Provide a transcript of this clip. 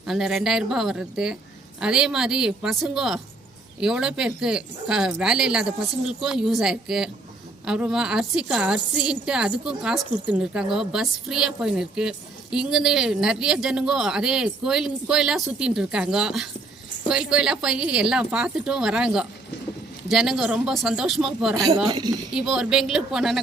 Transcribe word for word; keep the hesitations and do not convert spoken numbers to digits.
அந்த ரெண்டாயிரம் ரூபாய் வர்றது. அதே மாதிரி பசங்க எவ்வளோ பேருக்கு க வேலை இல்லாத பசங்களுக்கும் யூஸ் ஆயிருக்கு. அப்புறமா அரிசிக்கு அரிசின்ட்டு அதுக்கும் காசு கொடுத்துன்னு இருக்காங்க. பஸ் ஃப்ரீயாக போயின்னு இருக்கு. இங்கேருந்து நிறைய ஜனங்க அதே கோயில் கோயிலாக சுற்றின்னு இருக்காங்க. கோயில் கோயிலாக போய் எல்லாம் பார்த்துட்டும் வராங்க. ஜனங்க ரொம்ப சந்தோஷமாக போகிறாங்க. இப்போ ஒரு பெங்களூர் போனோன்னா.